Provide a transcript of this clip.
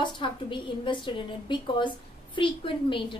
Have to be invested in it because frequent maintenance.